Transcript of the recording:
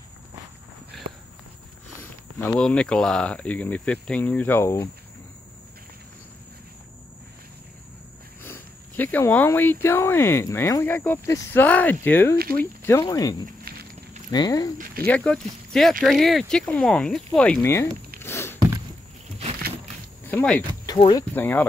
My little Nikolai, he's gonna be 15 years old. Chicken Wong, what are you doing? Man, we gotta go up this side, dude. What are you doing? Man, you gotta go up the steps right here. Chicken Wong, this way, man. Somebody tore this thing out.